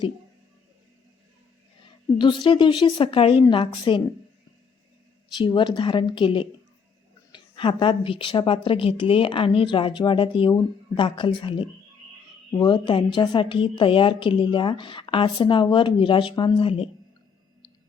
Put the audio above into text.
दुसरे दिवशी सकाळी नागसेन चीवर धारण केले, हातात भिक्षापात्र घेतले आणि राजवाड्यात येऊन दाखल झाले व त्यांच्यासाठी तयार केलेल्या आसनावर विराजमान झाले.